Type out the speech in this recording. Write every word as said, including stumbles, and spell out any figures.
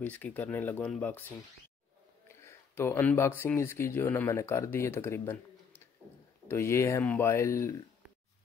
इसकी करने लगा अनबॉक्सिंग। तो अनबॉक्सिंग इसकी जो है ना मैंने कर दी है तकरीबन। तो ये है मोबाइल।